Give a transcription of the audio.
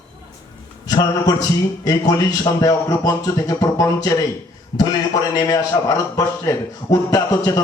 স্মরণ করছি এই কলির সন্ধ্যায় অগ্রপঞ্চ থেকে প্রপঞ্চের এই ধুলির পরে নেমে আসা ভারতবর্ষের উদ্দাত চেতনা।